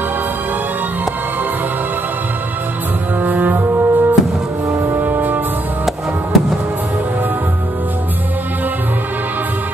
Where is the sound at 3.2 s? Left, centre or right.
Right.